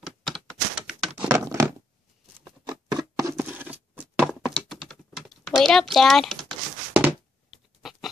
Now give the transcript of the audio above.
Wait up, Dad.